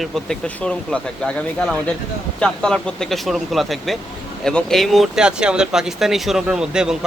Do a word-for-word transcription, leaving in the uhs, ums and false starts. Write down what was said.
প্রত্যেকটা শোরুম খোলা থাকবে। আগামীকাল আমাদের চারতলার প্রত্যেকটা শোরুম খোলা থাকবে এবং এই মুহূর্তে আছে আমাদের পাকিস্তানি শোরুমটার মধ্যে এবং।